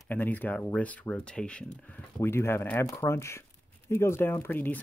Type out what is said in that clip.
And then he's got wrist rotation. We do have an ab crunch. He goes down pretty decent.